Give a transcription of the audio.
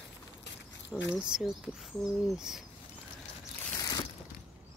Eu não sei o que foi isso.